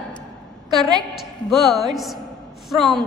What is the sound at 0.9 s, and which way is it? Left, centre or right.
A woman's voice, centre.